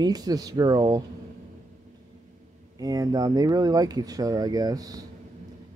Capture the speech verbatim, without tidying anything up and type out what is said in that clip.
Meets this girl, and um, they really like each other, I guess.